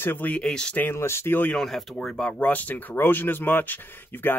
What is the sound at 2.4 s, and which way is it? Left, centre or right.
Speech, left.